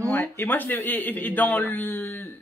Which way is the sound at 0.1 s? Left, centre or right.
Left.